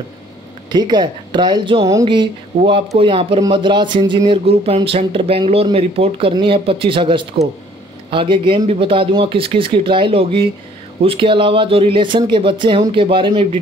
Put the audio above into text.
ठीक है। ट्रायल जो होंगी वो आपको यहाँ पर Madras engineer group and centre Bangalore में रिपोर्ट करनी है 25 अगस्त को। आगे गेम भी बता दूंगा किस किस की ट्रायल होगी। उसके अलावा जो रिलेशन के बच्चे हैं उनके बारे में।